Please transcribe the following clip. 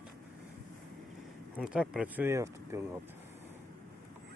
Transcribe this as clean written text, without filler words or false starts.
Ось так працює автопілот.